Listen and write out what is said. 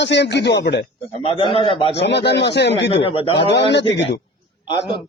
છે એમ કીધું આપણે. સમાધાનમાં છે એમ કીધું, બાંધવા નથી કીધું. આ તો.